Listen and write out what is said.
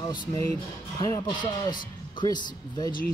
House-made pineapple sauce, crisp veggie.